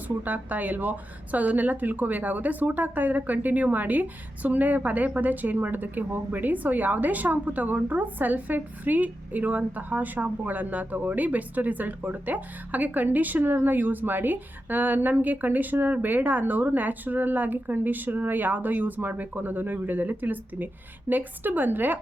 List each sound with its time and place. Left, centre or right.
0.2 s speech: right